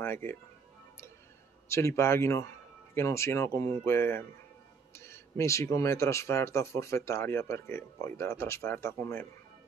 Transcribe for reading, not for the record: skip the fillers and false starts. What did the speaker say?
È che se li paghino, che non siano comunque messi come trasferta forfettaria, perché poi dalla trasferta, come